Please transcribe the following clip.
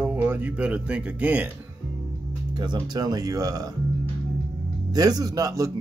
Well, you better think again, because I'm telling you, this is not looking